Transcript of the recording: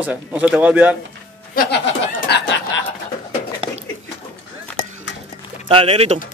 No se te va a olvidar. Ah, negrito.